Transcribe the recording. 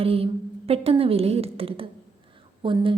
ആരെയും പെട്ടെന്ന് വിലയിരുത്തരുത്. ഒന്നിൽ.